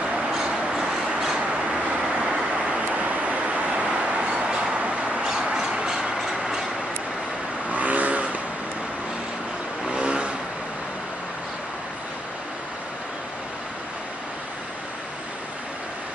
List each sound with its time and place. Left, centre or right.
0.4 s a sound: centre
1.4 s vehicle: right
2.9 s vehicle: right
5.2 s a sound: centre
7.7 s vehicle: right
9.8 s vehicle: right